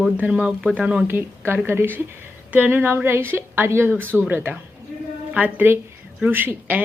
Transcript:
બૌદ્ધ ધર્મ પોતાનો અંગીકાર કરે છે? તો એનું નામ રહે છે આર્ય સુવ્રતા. આત્રેય ઋષિ.